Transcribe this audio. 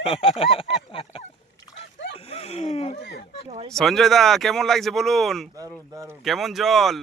সঞ্জয় দা কেমন লাগছে বলুন? দারুণ দারুণ। কেমন জল?